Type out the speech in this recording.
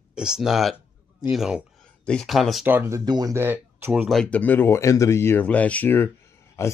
It's not, you know, they kind of started doing that towards like the middle or end of the year of last year. I